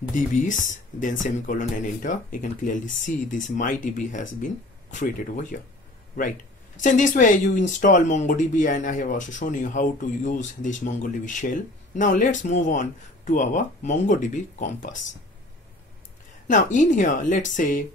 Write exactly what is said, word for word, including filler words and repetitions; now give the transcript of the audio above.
D Bs, then semicolon and enter. You can clearly see this MyDB has been created over here, right? So in this way you install MongoDB, and I have also shown you how to use this MongoDB shell. Now let's move on to our MongoDB Compass. Now in here, let's say